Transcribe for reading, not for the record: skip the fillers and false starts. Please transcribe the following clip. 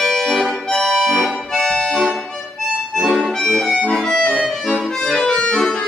(no speech)